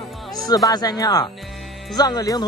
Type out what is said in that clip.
483,200，让个零头。